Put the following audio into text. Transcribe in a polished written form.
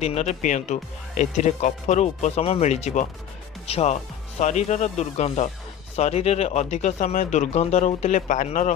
ଦିନରେ ପିଅନ୍ତୁ। ଏଥିରେ କଫରୁ ଉପଶମ ମିଳିଯିବ। 6. ଶରୀରର ଦୁର୍ଗନ୍ଧ। ଶରୀରରେ ଅଧିକ ସମୟ ଦୁର୍ଗନ୍ଧ ରହୁଥିଲେ ପାନର।